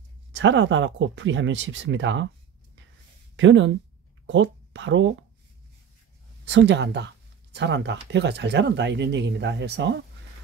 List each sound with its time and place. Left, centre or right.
0.3 s speech: right
3.3 s speech: right
6.4 s speech: right